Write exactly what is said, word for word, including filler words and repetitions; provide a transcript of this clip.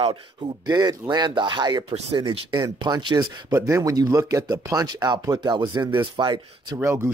Who did land the higher percentage in punches. But then when you look at the punch output that was in this fight, Terrell